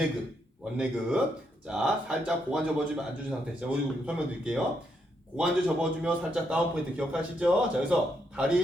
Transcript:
One leg. 자, 살짝 고관 접어주면 앉아준 상태. 자, 오늘 설명드릴게요. 고관절 접어주면 살짝 down point 기억하시죠? 자, 그래서 다리.